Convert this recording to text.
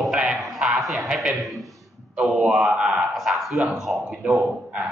แปลง task เนี่ยให้เป็นตัวภาษาเครื่องของ Windows